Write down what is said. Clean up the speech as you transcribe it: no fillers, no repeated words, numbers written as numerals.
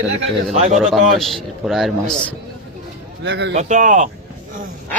বিক্রি হয়ে গেল বড় পাঙ্গাস, এরপর আয়ের মাছ। কত?